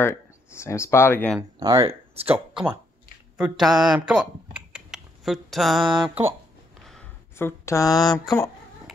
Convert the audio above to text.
All right, same spot again. All right, let's go. Come on. Food time, come on. Food time, come on. Food time, come on.